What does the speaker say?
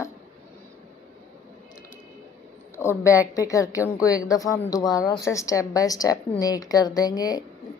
और बैक पे करके उनको एक दफ़ा हम दोबारा से step by step NEET कर देंगे।